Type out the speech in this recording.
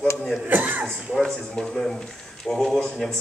Складнення епідемічної ситуації з можливим оголошенням.